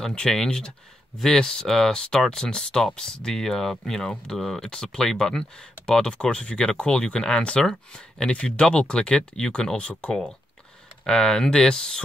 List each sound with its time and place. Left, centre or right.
0.0 s speech: centre